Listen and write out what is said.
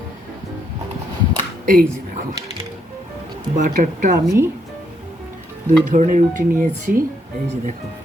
এই যে দেখো বাটারটা, আমি দুই ধরনের রুটি নিয়েছি। এই যে দেখো।